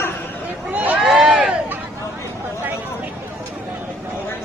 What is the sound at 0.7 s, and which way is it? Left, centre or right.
Speech, right.